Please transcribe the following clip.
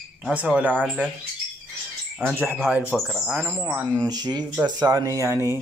عسى ولعل انجح بهاي الفكرة. أنا مو عن شيء، بس أنا يعني.